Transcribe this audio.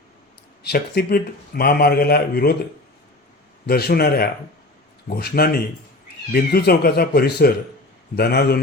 शक्तिपीठ महामार्गाला विरोध दर्शवणाऱ्या घोषणांनी बिंदू चौकाचा परिसर दणाणून.